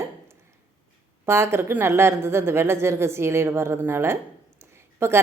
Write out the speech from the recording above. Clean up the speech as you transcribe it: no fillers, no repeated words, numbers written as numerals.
பார்க்குறக்கு நல்லா இருந்தது அந்த வெள்ளை ஜருகை சீலையில் வர்றதுனால. இப்போ.